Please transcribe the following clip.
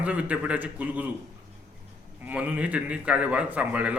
विद्यापीठाचे कुलगुरू म्हणूनही त्यांनी कार्यभार सांभाळलेला.